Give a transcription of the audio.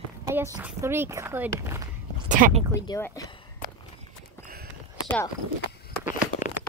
I guess three could technically do it. So.